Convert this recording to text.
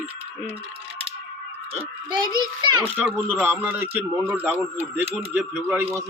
নমস্কার বন্ধুরা, আপনারা দেখছেন মন্ডল ড্রাগন ফুড। দেখুন যে ফেব্রুয়ারি মাসে।